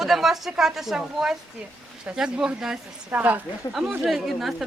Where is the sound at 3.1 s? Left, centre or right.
Right.